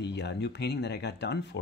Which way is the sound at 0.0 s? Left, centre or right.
Left.